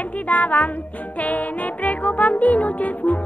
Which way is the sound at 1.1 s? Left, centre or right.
Left.